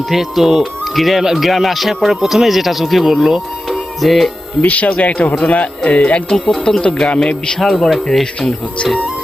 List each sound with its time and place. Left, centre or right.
0.1 s speech: centre
4.6 s speech: left
6.2 s speech: centre
7.6 s speech: centre